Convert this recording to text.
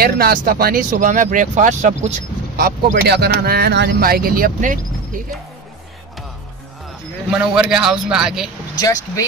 नाश्ता पानी सुबह में ब्रेकफास्ट सब कुछ आपको बढ़िया कराना है नाजिम भाई के लिए अपने, ठीक है। मनोहर के हाउस में आगे जस्ट भी।